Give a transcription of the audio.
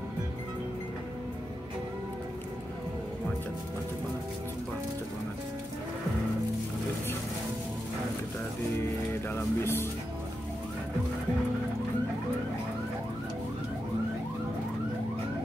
Oh, macet, macet banget, sumpah macet banget. Kita di dalam bis.